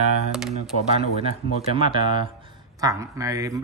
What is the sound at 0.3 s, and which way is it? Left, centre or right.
Speech, centre.